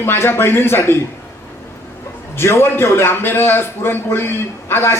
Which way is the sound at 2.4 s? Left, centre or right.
Left.